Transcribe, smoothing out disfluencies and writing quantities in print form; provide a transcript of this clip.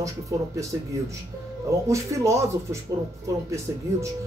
Que foram perseguidos. Tá bom? Os filósofos foram perseguidos.